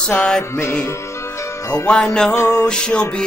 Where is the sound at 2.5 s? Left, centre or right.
Centre.